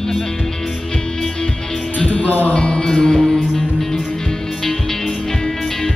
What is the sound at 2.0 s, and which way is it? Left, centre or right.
Music, left.